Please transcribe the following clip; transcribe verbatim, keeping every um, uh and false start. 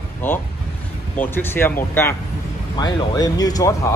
Đó, một chiếc xe một k, máy nổ êm như chó thở.